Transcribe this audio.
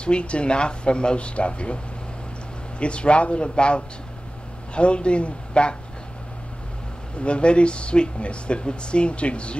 Sweet enough for most of you. It's rather about holding back the very sweetness that would seem to exude.